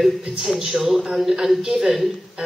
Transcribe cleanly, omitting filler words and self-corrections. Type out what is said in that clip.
Potential and given